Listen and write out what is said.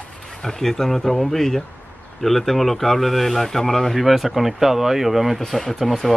Aquí está nuestra bombilla. Yo le tengo los cables de la cámara de reversa conectados ahí. Obviamente esto no se va.